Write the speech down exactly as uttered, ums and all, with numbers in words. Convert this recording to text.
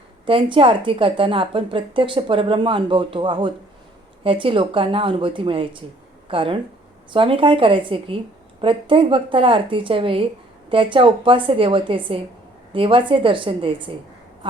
त्यांची आरती करताना आपण प्रत्यक्ष परब्रह्म अनुभवतो आहोत याची लोकांना अनुभूती मिळायची. कारण स्वामी काय करायचे की प्रत्येक भक्ताला आरतीच्या वेळी त्याच्या उपास्य देवतेचे देवाचे दर्शन द्यायचे.